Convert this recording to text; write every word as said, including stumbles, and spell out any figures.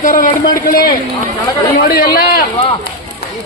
Ready ಮಾಡ್ಕೊಳ್ಳಿ ನೋಡಿ ಎಲ್ಲ.